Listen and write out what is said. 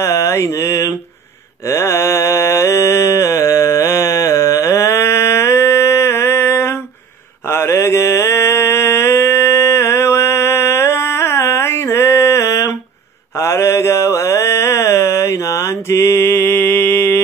ወይን ሐረገ ወይን ሐረገ ወይን አንቲ።